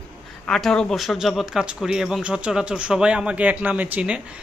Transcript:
18 বছর যাবৎ কাজ করি এবং সচরাচর সবাই আমাকে এক নামে চিনে।